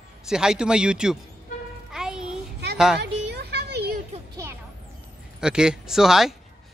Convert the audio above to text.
Say hi to my YouTube. Hi. Hello, do you have a YouTube channel? Okay, so hi.